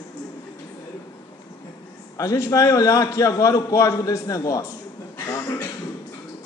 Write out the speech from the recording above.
A gente vai olhar aqui agora o código desse negócio. Tá?